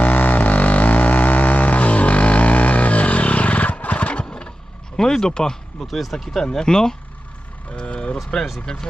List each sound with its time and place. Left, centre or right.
0.0 s a sound: left
4.9 s speech: centre
5.9 s speech: centre
6.4 s speech: centre
7.8 s vehicle: left
8.7 s speech: centre